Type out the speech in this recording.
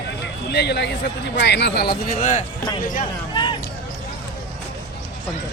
तुले गेला की तुझी बाय ना साला तुम्ही.